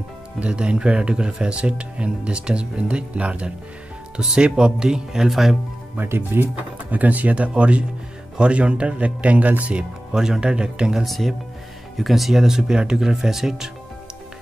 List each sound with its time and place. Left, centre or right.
0.4 s speech: right
5.9 s speech: right
6.9 s speech: right
10.1 s speech: centre
11.1 s speech: centre